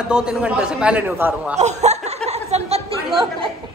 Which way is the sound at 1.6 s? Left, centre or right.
Centre.